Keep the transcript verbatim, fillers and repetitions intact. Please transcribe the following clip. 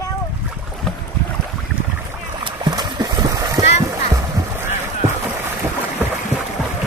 ข้ามค่ะ